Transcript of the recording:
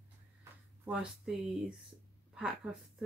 Was these pack of